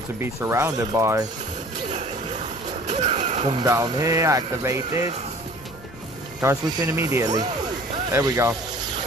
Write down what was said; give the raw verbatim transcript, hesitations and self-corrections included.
To be surrounded by. Come down here, activate this. Can I switch in immediately? There we go.